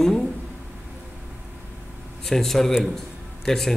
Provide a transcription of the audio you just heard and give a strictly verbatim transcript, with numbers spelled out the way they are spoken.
Un sensor de luz. Que el